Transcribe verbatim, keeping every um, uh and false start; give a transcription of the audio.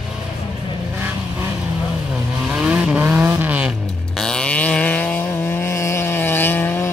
(no speech)